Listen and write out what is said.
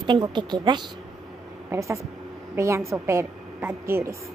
Tengo que quedar. Pero estas brillan súper padres.